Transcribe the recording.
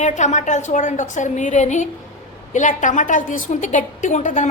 టమాటాలు చూడండి ఒకసారి మీరేని. ఇలా టమాటాలు తీసుకుంటే గట్టిగా ఉంటుంది.